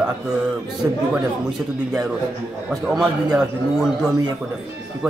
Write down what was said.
Ak sët bi ko def muy sëtu Doudou Ndiaye Rose, parce que hommage Doudou Ndiaye Rose bi nu woon doomi yee ko def ki ko.